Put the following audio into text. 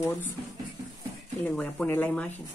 Bolso. Les voy a poner la imagen.